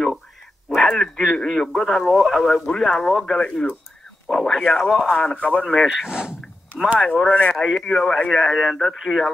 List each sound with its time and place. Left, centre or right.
0.7 s speech: centre
2.1 s speech: centre
2.4 s speech: centre
3.3 s speech: centre
5.9 s speech: centre
7.2 s speech: left
7.5 s speech: centre
7.8 s speech: centre